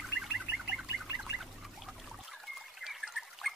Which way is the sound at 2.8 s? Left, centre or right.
Centre.